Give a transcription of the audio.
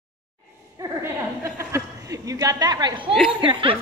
Sure am. You got that right. Hold your half.